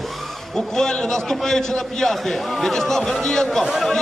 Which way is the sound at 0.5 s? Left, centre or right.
Centre.